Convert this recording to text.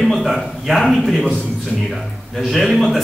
Da javni prijevoz funkcionira, da želimo da